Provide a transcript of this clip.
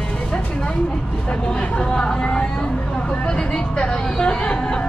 出たくないね。出たくない。ここでできたらいいね。